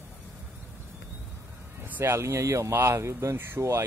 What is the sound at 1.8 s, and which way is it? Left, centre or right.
Speech, right.